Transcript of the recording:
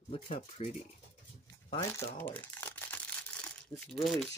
Look how pretty. $5. This really